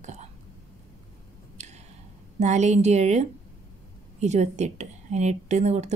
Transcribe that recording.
4 × 7 28. അതിന് 8 എന്ന് കൊടുത്ത്.